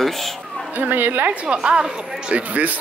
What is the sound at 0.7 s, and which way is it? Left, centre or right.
Speech, right.